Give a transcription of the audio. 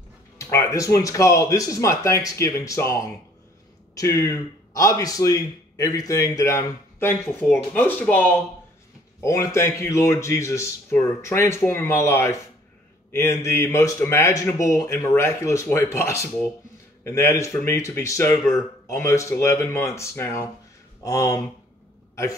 All right, this one's called, this is my Thanksgiving song to obviously everything that I'm thankful for. But most of all, I want to thank you, Lord Jesus, for transforming my life in the most imaginable and miraculous way possible. And that is for me to be sober almost 11 months now. I